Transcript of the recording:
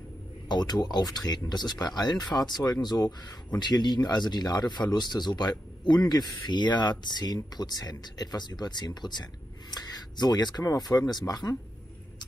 Auto auftreten. Das ist bei allen Fahrzeugen so und hier liegen also die Ladeverluste so bei ungefähr 10%, etwas über 10%. So, jetzt können wir mal Folgendes machen.